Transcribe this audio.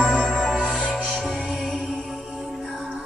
谁能？